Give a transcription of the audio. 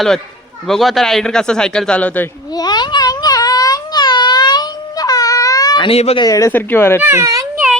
चालवत. बघू आता रायडर कसं सायकल चालवतोय. आणि हे बघा, येड्यासारखी वरडते.